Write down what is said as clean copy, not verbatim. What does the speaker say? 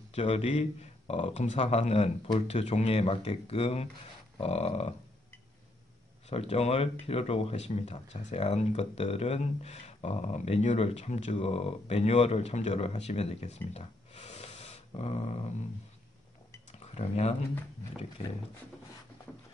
적절히 검사하는 볼트 종류에 맞게끔 설정을 필요로 하십니다. 자세한 것들은 매뉴얼을 참조를 하시면 되겠습니다. 그러면 이렇게.